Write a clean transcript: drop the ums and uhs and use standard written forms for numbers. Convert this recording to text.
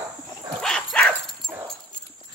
(no speech)